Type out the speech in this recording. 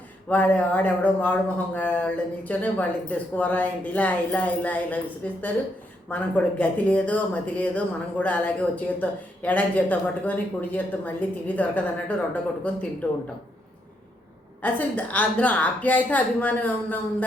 వాడెవడో మామిడి మొహం వాళ్ళు నిల్చొని వాళ్ళు ఇంత కూర ఇంత ఇలా ఇలా ఇలా ఇలా విసిరిస్తారు. మనం కూడా గతి లేదో మతి లేదో మనం కూడా అలాగే ఓ చేత్తో ఎడం చేత్తో పట్టుకొని కుడి చేత్తో మళ్ళీ తిండి దొరకదు అన్నట్టు రొడ్డ కొట్టుకొని తింటూ ఉంటాం. అసలు అందులో ఆప్యాయత అభిమానం ఏమన్నా ఉందా?